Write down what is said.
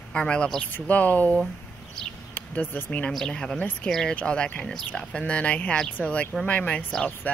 Are my levels too low? Does this mean I'm going to have a miscarriage? All that kind of stuff. And then I had to like remind myself.